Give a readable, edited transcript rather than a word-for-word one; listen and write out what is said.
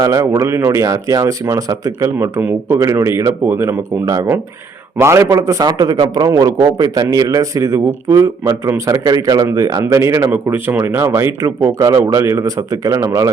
உடலினுடைய அத்தியாவசியமான சத்துக்கள் மற்றும் உப்புகளினுடைய இழப்பு வந்து நமக்கு உண்டாகும். வாழைப்பழத்தை சாப்பிட்டதுக்கு அப்புறம் ஒரு கோப்பை தண்ணீரில் சிறிது உப்பு மற்றும் சர்க்கரை கலந்து அந்த நீரை நம்ம குடித்தோம் அப்படின்னா வயிற்றுப்போக்கால உடல் இழந்த சத்துக்களை நம்மளால்